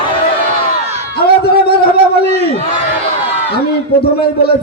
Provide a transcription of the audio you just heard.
আরো জোরে মারহাবা বলি। আমি প্রথমেই বলেছি।